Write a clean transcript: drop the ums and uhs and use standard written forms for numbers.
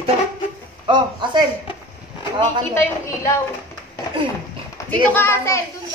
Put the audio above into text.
Oh, Asel. Hindi kita yung ilaw. Dito ka, Asel. Dun.